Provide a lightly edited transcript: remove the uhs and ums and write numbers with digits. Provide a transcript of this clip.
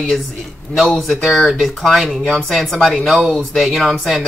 Knows that they're declining, you know what I'm saying? Somebody knows that, you know what I'm saying,